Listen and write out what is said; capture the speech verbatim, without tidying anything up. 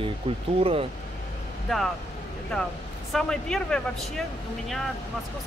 Культура. Да, да. Самое первое вообще у меня Московский.